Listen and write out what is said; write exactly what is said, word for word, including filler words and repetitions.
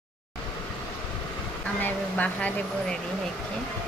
ଆମେ ଏବେ ବାହାରିବୁ ରେଡ଼ି ହେଇକି।